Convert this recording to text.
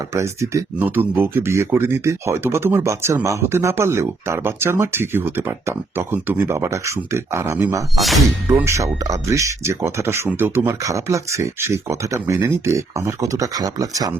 Surprise দিতে, নতুন বউকে বিয়ে করে নিতে। হয়তোবা তোমার বাচ্চার মা হতে না পারলেও তার বাচ্চার মা ঠিকই হতে পারতাম। তখন তুমি বাবা ডাক শুনতে আর আমি মা। আপনি don't shout Adrish, যে কথাটা শুনতেও তোমার খারাপ লাগছে সেই কথাটা মেনে নিতে আমার কতটা খারাপ লাগছে।